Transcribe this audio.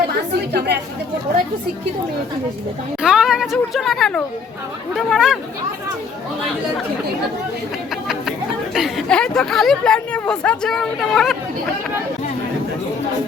ওরা একটু শিক্ষিত মেয়ে খুঁজেছিল। খাওয়া হয়ে গেছে, উঠছো না কেন? উঠে পড়া। এই তো খালি প্লেট নিয়ে বসে আছে, উঠে পড়া।